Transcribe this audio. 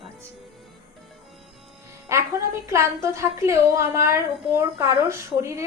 এখন আমি ক্লান্ত থাকলেও আমার উপর কারোর শরীরের